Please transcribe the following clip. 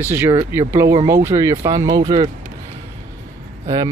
This is your blower motor, your fan motor.